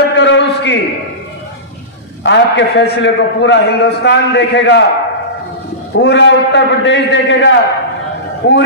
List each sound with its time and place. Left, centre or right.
0.1 s a sound: left
2.2 s a man's voice: left
5.9 s a man's voice: left